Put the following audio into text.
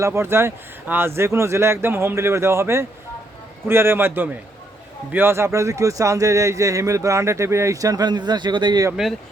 পর্যায়ে, আর যে কোনো জেলায় একদম হোম ডেলিভারি দেওয়া হবে কুরিয়ারের মাধ্যমে। ভিউয়ার্স, আপনারা যদি কেউ চান যে এই যে হিমেল ব্র্যান্ডের table stand fan নিতে চান, সেক্ষেত্রে আপনার।